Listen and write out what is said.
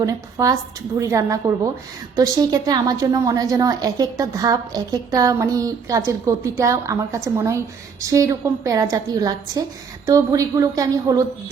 First ভুড়ি রান্না করব। তো সেই ক্ষেত্রে আমার জন্য মনে হয় যেন এক একটা ধাপ এক একটা মানে কাজের গতিটা আমার কাছে মনে হয় সেই রকম প্যারা জাতীয় লাগছে। তো ভুড়িগুলোকে আমি হলুদ